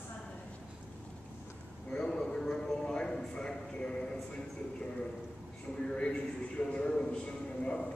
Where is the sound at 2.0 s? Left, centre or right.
Centre.